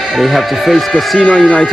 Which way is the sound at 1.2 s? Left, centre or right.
Left.